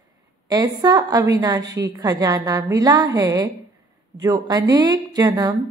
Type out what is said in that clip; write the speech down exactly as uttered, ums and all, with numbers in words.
ऐसा अविनाशी खजाना मिला है जो अनेक जन्म।